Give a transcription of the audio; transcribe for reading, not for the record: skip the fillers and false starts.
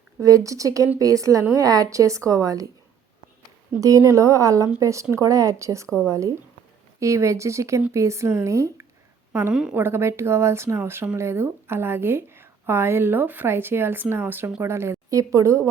Veg chicken పీస్లను add చేసుకోవాలి. దీనిలో అల్లం పేస్ట్ని కూడా యాడ్ చేసుకోవాలి. ఈ వెజ్ చికెన్ పీసుల్ని మనం ఉడకబెట్టుకోవాల్సిన అవసరం లేదు. అలాగే ఆయిల్లో ఫ్రై చేయాల్సిన అవసరం కూడా లేదు. ఇప్పుడు.